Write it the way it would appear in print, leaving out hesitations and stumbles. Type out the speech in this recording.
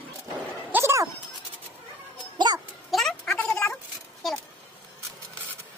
ये इधर आओ, दिखाओ, दिखाना आपका भी तो जला दूं। ये लो।